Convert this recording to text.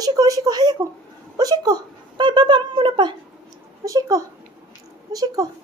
Oshiko, oshiko, hayaku. Oshiko. Pa, baba mo muna pa. Oshiko. Oshiko.